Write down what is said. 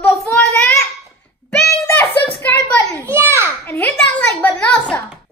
Before that, bang that subscribe button. Yeah. And hit that like button also.